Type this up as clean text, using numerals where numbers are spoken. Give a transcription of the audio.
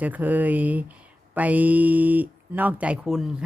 จะเคยไป นอกใจคุณ